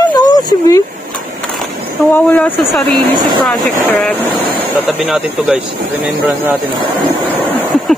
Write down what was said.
Ano, si B? Nawawala sa sarili si Project Rev. Tatabi natin to, guys. Remembrance natin. Oh.